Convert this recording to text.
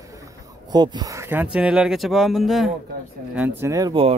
Xo'p, konditsionerlargacha bormi bunda? Konditsioner bor.